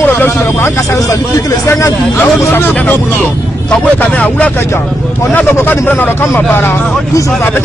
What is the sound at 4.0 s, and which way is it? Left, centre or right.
Speech, left.